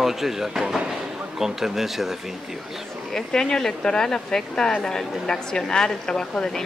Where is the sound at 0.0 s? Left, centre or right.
Centre.